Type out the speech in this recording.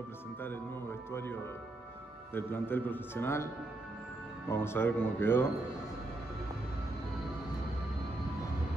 Presentar el nuevo vestuario del plantel profesional. Vamos a ver cómo quedó.